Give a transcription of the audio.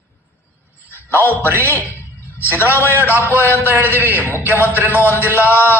ನಾವು ಬರೀ ಸಿದ್ದರಾಮಯ್ಯ ಡಾಕು ಅಂತ ಹೇಳಿದೀವಿ, ಮುಖ್ಯಮಂತ್ರಿನೂ ಅಂದಿಲ್ಲ.